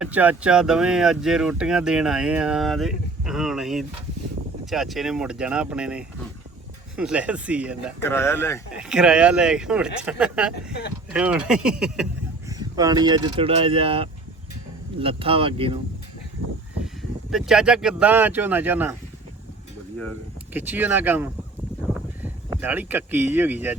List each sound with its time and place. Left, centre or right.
0.0 s speech: centre
7.9 s speech: centre
8.7 s speech: centre
10.5 s speech: left
11.1 s speech: centre
12.5 s speech: centre
17.3 s speech: centre
20.5 s speech: centre